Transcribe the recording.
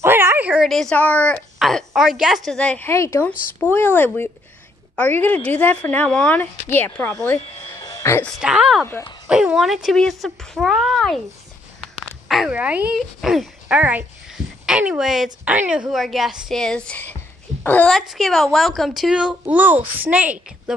What I heard is our guest is like, hey, don't spoil it. Are you gonna do that from now on? Yeah, probably. Stop. We want it to be a surprise. All right. All right. Anyways, I know who our guest is. Let's give a welcome to Lil Snake, the